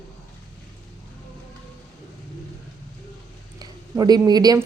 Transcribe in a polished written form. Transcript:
ನೋಡಿ, ಮೀಡಿಯಮ್.